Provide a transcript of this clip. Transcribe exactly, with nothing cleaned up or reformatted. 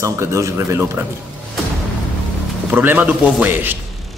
Que Deus revelou para mim. O problema do povo é este.